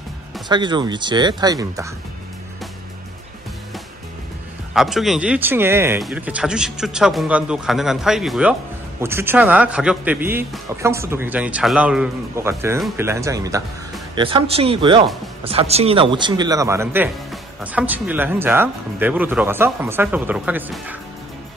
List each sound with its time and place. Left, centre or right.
0.5 s speech: centre
4.7 s speech: centre